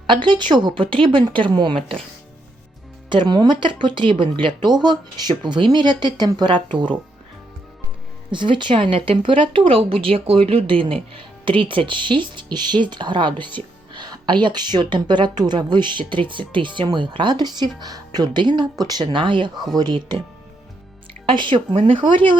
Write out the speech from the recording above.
А для чого потрібен термометр? Термометр потрібен для того, щоб виміряти температуру. Звичайна температура у будь-якої людини 36,6 градусів. А якщо температура вище 37 градусів, людина починає хворіти. А щоб ми не хворіли,